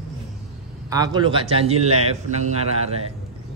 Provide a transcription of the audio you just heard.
Aku lho gak janji live nang arek-arek.